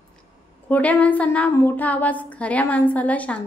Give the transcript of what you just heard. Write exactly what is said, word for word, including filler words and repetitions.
खोट्या माणसांना मोठा आवाज, खऱ्या माणसाला शांत.